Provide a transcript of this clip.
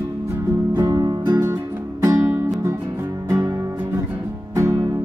(no speech)